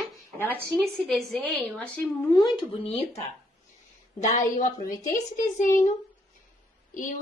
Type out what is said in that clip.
Ela tinha esse desenho, eu achei muito bonita. Daí eu aproveitei esse desenho e